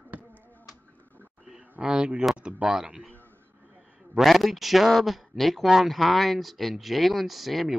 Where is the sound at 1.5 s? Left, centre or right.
Centre.